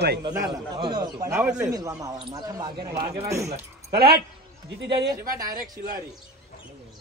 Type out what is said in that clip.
ના, ના, ના એટલે. ચાલ હેટ, જીતી જાય. ડાયરેક્ટ સિલારી.